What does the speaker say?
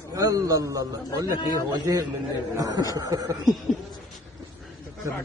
الله الله الله، بقول لك إيه، هو زهق مننا.